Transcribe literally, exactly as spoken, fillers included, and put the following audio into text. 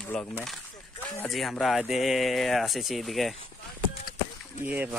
Blog में। आज हमरा आदे आसेছি এদিকে। ইয়ে।